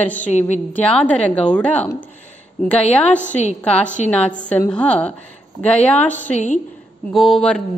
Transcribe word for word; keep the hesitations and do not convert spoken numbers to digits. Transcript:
Shri Vidyadhara Gowda, Gaya Shri Kashinath Simha, Gaya Shri Govardhan.